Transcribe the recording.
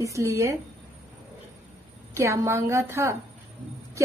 इसलिए क्या मांगा था?